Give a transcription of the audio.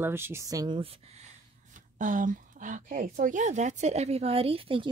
Love it. She sings. Okay, so yeah, that's it, everybody. Thank you.